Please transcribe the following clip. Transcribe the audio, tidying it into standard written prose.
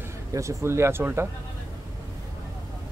এটা হচ্ছে ফুললি আঁচলটা।